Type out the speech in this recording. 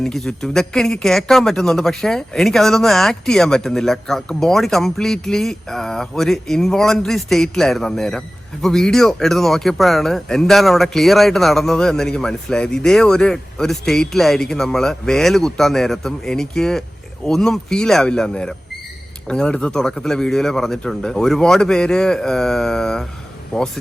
എനിക്ക് ചുറ്റും ഇതൊക്കെ എനിക്ക് കേൾക്കാൻ പറ്റുന്നുണ്ട്, പക്ഷേ എനിക്ക് അതിലൊന്നും ആക്ട് ചെയ്യാൻ പറ്റുന്നില്ല. ബോഡി കംപ്ലീറ്റ്ലി ഒരു ഇൻവോളണ്ടറി സ്റ്റേറ്റിലായിരുന്നു അന്നേരം. ഇപ്പൊ വീഡിയോ എടുത്ത് നോക്കിയപ്പോഴാണ് എന്താണ് അവിടെ ക്ലിയർ ആയിട്ട് നടന്നത് എന്നെനിക്ക് മനസ്സിലായത്. ഇതേ ഒരു സ്റ്റേറ്റിലായിരിക്കും നമ്മൾ വേല് കുത്താൻ നേരത്തും എനിക്ക് ഒന്നും ഫീൽ ആവില്ല അന്നേരം. നിങ്ങളടുത്ത് തുടക്കത്തിലെ വീഡിയോയിലെ പറഞ്ഞിട്ടുണ്ട്, ഒരുപാട് പേര്.